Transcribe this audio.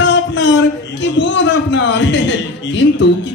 আপনার, কি বোধ আপনার। কিন্তু কি।